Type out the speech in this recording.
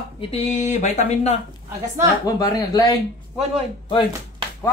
Iti vitamin na. Agas na. Wen, bareng aglaing. Wen, wen. Hoy.